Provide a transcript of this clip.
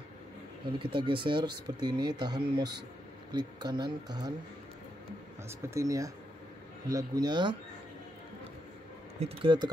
Lalu kita geser seperti ini, tahan mouse klik kanan, tahan. Nah, seperti ini ya lagunya. Itu kita tekan.